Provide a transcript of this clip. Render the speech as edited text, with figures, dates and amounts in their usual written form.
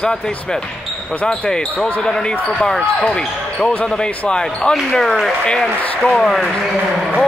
Rosante Smith. Rosante throws it underneath for Barnes. Kobe goes on the baseline, under and scores.